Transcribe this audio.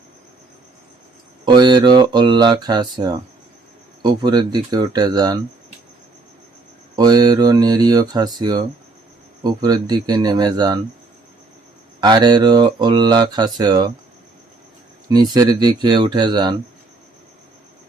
ওয়েরো ওল্লা খাসেও, উপরের দিকে উঠে যান। ওয়েরো নেরিও খাসিও, উপরের দিকে নেমে যান। আরেরো ওল্লা খাসেও, নিচের দিকে উঠে যান।